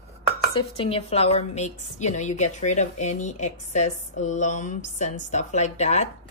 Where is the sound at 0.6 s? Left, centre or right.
Centre.